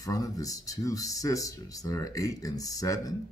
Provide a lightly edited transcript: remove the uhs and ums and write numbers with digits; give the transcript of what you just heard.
Front of his two sisters. They're 8 and 7.